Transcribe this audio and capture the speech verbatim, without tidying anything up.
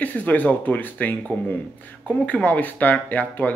Esses dois autores têm em comum? Como que o mal-estar é atualizado?